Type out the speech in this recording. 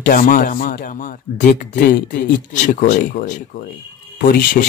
আমার দেখতে ইচ্ছে করে। পরিশেষে।